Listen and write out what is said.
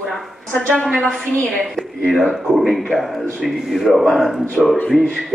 Sa già come va a finire. In alcuni casi il romanzo rischia.